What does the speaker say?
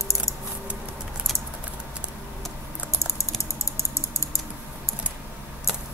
(no speech)